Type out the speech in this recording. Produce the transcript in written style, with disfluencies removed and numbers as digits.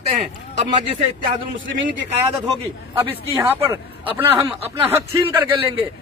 हैं। अब मजलिस इत्तेहादुल मुस्लिमीन की क़यादत होगी। अब इसकी यहाँ पर अपना हम अपना हक छीन करके लेंगे।